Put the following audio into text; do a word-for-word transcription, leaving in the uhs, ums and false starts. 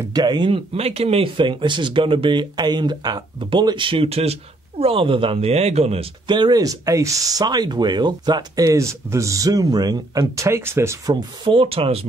Again, making me think this is going to be aimed at the bullet shooters rather than the airgunners. There is a side wheel that is the zoom ring and takes this from four times.